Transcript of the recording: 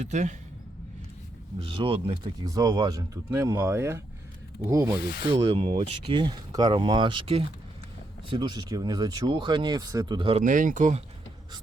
Жодних таких зауважень тут немає. Гумові килимочки, кармашки. Сідушечки не зачухані, все тут гарненько.